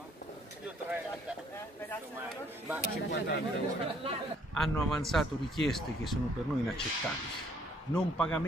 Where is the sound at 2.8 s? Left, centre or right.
Left.